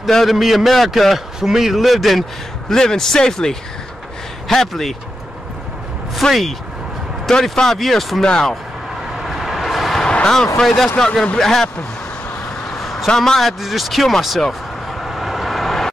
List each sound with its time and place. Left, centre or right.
0.0 s a man's voice: centre
6.2 s a man's voice: centre
9.2 s vehicle: centre
10.0 s a sound: centre
10.6 s speech: centre
12.8 s a man's voice: centre
14.4 s vehicle: centre